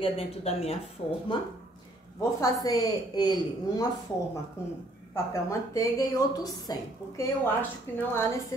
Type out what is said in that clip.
Dentro da minha forma. Vou fazer ele em uma forma com papel manteiga e outro sem, porque eu acho que não há necessidade.